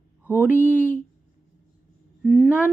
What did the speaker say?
হরি। না।